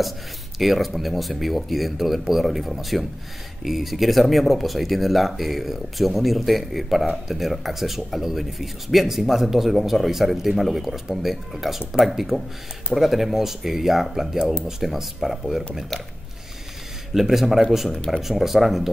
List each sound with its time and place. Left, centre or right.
0.6 s speech: centre
17.1 s speech: centre
17.9 s speech: centre
18.2 s speech: centre